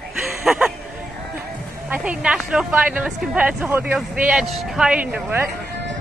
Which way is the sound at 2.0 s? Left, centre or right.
Centre.